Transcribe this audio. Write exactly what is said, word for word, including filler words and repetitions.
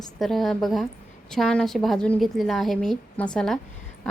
तर बघा, छान असे भाजून घेतलेला आहे मी मसाला.